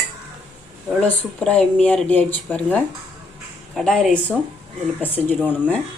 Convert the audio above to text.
எவ்வளோ சூப்பராக எம்மியாக ரெடி ஆகிடுச்சு பாருங்கள். கடாய் ரைஸும் இதில் பிசைஞ்சிடுவோம் நம்ம.